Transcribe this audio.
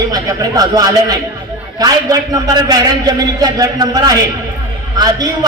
माझ्यापर्यंत अजून आलं नाही. काय गट नंबर, बॅरन जमिनीचा गट नंबर आहे. आधी.